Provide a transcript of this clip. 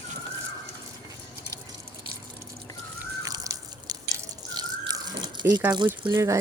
এই কাগজ ফুলের গাছ।